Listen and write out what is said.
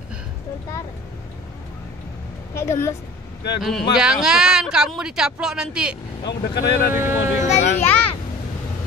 Sebentar. Kayak gemes. Kayak gemas. Jangan, kamu dicaplok nanti. Kamu dekat aja tadi mau di. Nggak lihat.